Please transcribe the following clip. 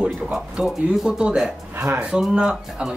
とか。ということで、はい、そんな